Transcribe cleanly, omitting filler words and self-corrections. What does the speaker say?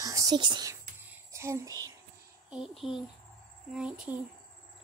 16, 17, 18, 19.